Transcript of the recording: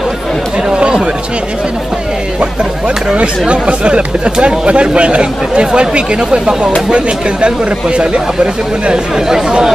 Pero, che, ese no fue. Cuatro veces le pasó la pelota. Fue al pique. Se fue al pique, no fue para juego. Fue intentar con responsabilidad, aparece una.